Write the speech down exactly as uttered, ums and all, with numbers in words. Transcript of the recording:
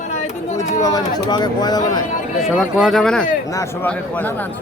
বলছি বাবা, সবাইকে কোয়া যাবে না। সবার কোয়া যাবে না? না, সবাইকে কোয়া যাবে না।